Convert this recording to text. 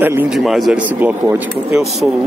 É lindo demais, velho, esse bloco ótico. Eu sou